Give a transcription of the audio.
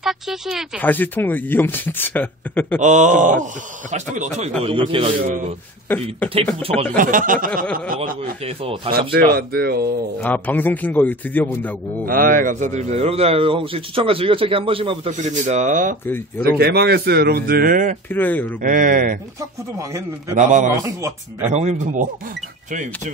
타키 히읗. 다시 통 이형 진짜. 다시 통에 넣죠, 이거. 이렇게 해가지고, 이거. 이 테이프 붙여가지고, 넣어가지고 이렇게 해서 다시 합시다. 안 돼요, 안 돼요. 아, 방송 킨 거 드디어 본다고. 아, 감사드립니다. 여러분들 혹시 추천과 즐겨찾기 한 번씩만 부탁드립니다. 이제 그 여러분 개망했어요, 여러분들. 네, 필요해요, 여러분. 예. 홍타쿠도 망했는데 나도 나만 망했어. 망한 것 같은데. 아, 형님도 뭐. 저희 지금.